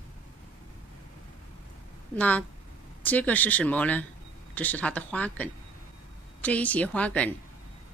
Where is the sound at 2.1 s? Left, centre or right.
Centre.